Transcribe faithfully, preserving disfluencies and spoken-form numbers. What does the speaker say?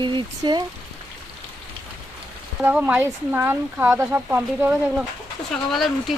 দিচ্ছে। দেখো মায়ের স্নান খাওয়া দাওয়া সব কমপ্লিট হয়ে গেছে। এগুলো তো সকালবেলা রুটি।